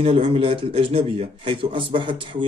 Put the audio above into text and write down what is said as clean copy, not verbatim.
من العملات الأجنبية، حيث أصبح التحويل.